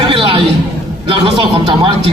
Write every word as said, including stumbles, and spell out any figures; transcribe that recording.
ไม่เป็นไร เราทดสอบความจำว่าจริง